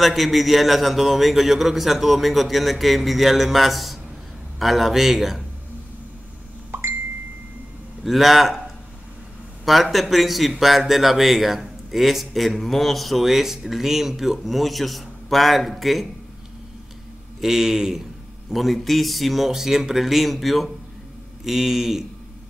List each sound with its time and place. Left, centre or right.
0.0 s speech: centre
8.0 s speech: centre
9.7 s speech: centre
17.4 s a man's voice: centre